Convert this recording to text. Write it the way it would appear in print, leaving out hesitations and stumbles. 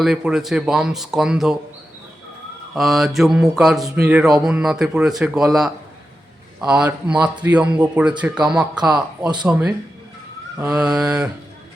পড়েছে বাম স্কন্ধ, জম্মু কাশ্মীরের অমরনাথে পড়েছে গলা, আর মাতৃ অঙ্গ পড়েছে কামাখ্যা অসমে।